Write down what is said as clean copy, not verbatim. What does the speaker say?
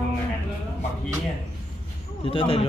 ບັກຮຽນ.